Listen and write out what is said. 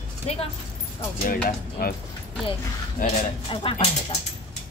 Đi con. Về ta. Ừ. Về. Đây đây đây. Khoan khoan từ từ.